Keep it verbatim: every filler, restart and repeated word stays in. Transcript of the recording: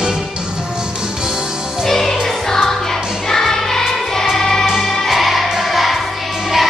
Sing a song every night and day. Everlasting.